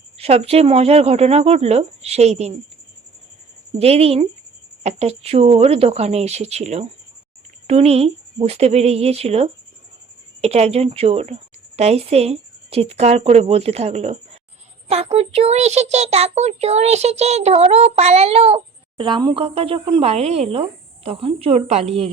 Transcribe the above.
সবচেয়ে মজার ঘটনা ঘটল সেই দিন, যেদিন একটা চোর দোকানে এসেছিল। টুনি বুঝতে পেরে গিয়েছিল এটা একজন চোর, তাই সে চিৎকার করে বলতে থাকলো, কাকু চোর এসেছে, কাকু চোর এসেছে, ধরো, পালালো। রামু কাকা যখন বাইরে এলো তখন চোর পালিয়ে।